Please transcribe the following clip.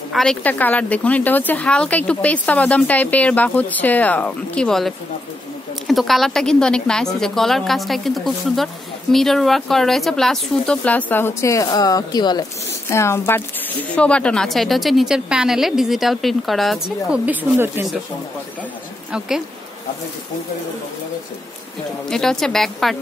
আরেকটা কালার দেখুন, এটা হচ্ছে হালকা একটু পেস্তা বাদাম টাইপের বা হচ্ছে কি বলে, তো কালারটা কিন্তু অনেক নাইস। যে গলার কাজটা কিন্তু খুব সুন্দর মিরর ওয়ার্ক করা রয়েছে, প্লাস সুতো, প্লাস হচ্ছে কি বলে but show button আছে। এটা হচ্ছে নিচের প্যানেলে ডিজিটাল প্রিন্ট করা আছে, খুবই সুন্দর কিন্তু। ওকে, এটা হচ্ছে ব্যাক পার্ট।